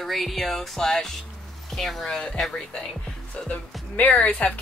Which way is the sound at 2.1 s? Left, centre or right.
Left.